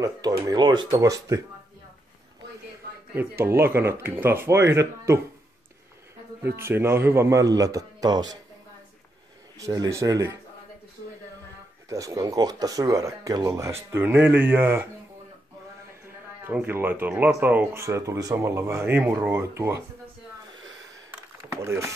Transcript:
Toimii loistavasti. Nyt on lakanatkin taas vaihdettu. Nyt siinä on hyvä mällätä taas. Seli seli. Pitäisikö kohta syödä? Kello lähestyy 4. Tonkin laitoin lataukseen, tuli samalla vähän imuroitua. Paljon.